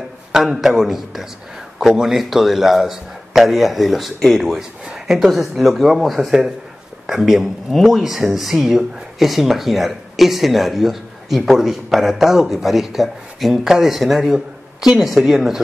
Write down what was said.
Antagonistas, como en esto de las tareas de los héroes. Entonces, lo que vamos a hacer, también muy sencillo, es imaginar escenarios y, por disparatado que parezca, en cada escenario, ¿quiénes serían nuestros